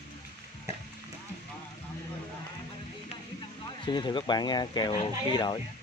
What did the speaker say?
Xin giới thiệu các bạn nha, kèo phi đội.